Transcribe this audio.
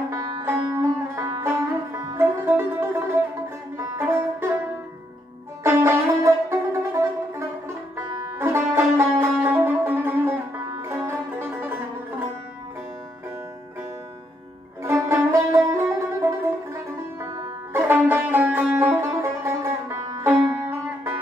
(no speech)